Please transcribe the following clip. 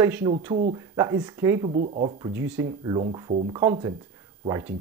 Tool that is capable of producing long-form content, writing.